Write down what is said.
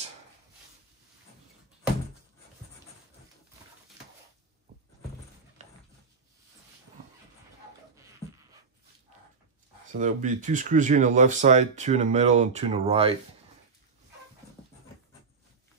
So there'll be two screws here on the left side, two in the middle, and two in the right.